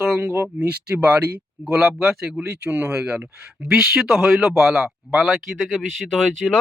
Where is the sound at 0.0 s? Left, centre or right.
Centre.